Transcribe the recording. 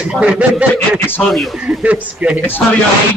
Es odio. Es que Es odio.